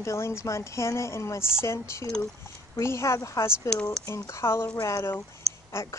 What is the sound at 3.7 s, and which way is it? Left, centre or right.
Speech, centre.